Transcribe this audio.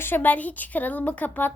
Ben hiç kanalımı kapat.